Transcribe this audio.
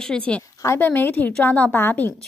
事情，还被媒体抓到把柄。